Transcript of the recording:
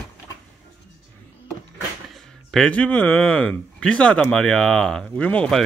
배즙은 비싸단 말이야. 우유 먹어 빨리.